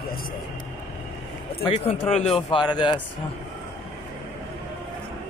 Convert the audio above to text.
Ma che controllo devo fare adesso?